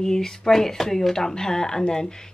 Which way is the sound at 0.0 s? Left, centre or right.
Centre.